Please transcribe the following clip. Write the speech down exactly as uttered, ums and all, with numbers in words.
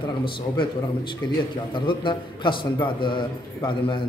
رغم الصعوبات ورغم الإشكاليات اللي اعترضتنا، خاصة بعد بعد ما.